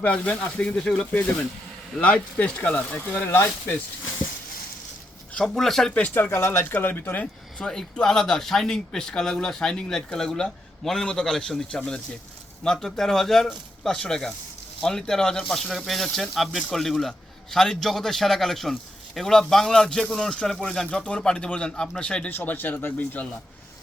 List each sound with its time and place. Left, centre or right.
0.0 s a man's voice: left
5.5 s speech: centre
5.9 s speech: left
6.3 s speech: left
7.6 s a man's voice: centre
22.3 s speech: left